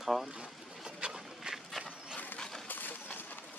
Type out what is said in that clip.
ថន។